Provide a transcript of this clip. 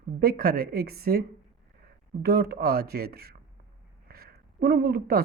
B kare eksi 4AC'dir. Bunu bulduktan